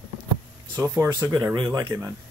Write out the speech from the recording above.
So far, so good. I really like it, man.